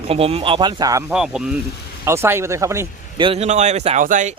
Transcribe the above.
ของผมเอา1,300พ่อผมเอาไส้ไปเลยครับวันนี้เดี๋ยวขึ้นน้องอ้อยไปสาวไส้